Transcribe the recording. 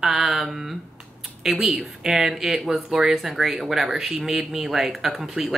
a weave, and it was glorious and great or whatever. She made me like a complete